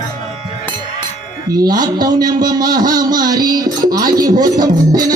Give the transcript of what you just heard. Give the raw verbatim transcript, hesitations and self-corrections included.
Lockdown ಎಂಬ ಮಹಾಮಾರಿ ಆಗಿ ಹೋತ ಮುತ್ತಿನ.